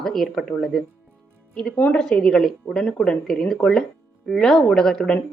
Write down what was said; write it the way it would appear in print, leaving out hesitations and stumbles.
ஏற்பட்டுள்ளது. இது போன்ற செய்திகளை உடனுக்குடன் தெரிந்து கொள்ள ஊடகத்துடன்.